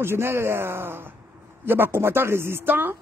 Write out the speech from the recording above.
Général ya bacombattant résistant.